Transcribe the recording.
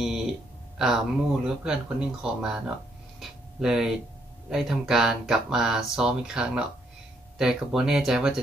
ໝູ່ ຫຼືເພື່ອນຄົນໜຶ່ງຂໍມາເນາະ ເລີຍໄດ້ທຳການກັບມາຊ້ອມອີກຄັ້ງເນາະ ແຕ່ກໍບໍ່ແນ່ໃຈວ່າຈະ